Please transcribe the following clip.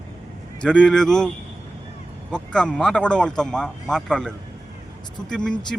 జడియలేదు, ఒక్క మాట కూడా వాళ్ళతో మాట్లాడలేదు. స్తుతి మించి.